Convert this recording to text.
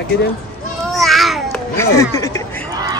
Get in? No.